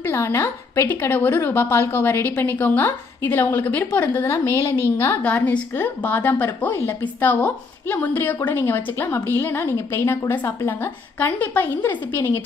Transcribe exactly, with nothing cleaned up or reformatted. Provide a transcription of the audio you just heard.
சிம்பிளான பெட்டிக்கடை ஒரு ரூபாய் பால்கோவா ரெடி பண்ணிக்கோங்க. இதில் உங்களுக்கு விருப்பம் இருந்ததுன்னா மேலே நீங்கள் கார்னிஷ்க்கு பாதாம் பருப்போ இல்லை பிஸ்தாவோ இல்லை முந்திரியோ கூட நீங்கள் வச்சுக்கலாம். அப்படி இல்லைன்னா நீங்கள் பிளெயினாக கூட சாப்பிட்லாங்க. கண்டிப்பாக இந்த ரெசிபியை நீங்கள்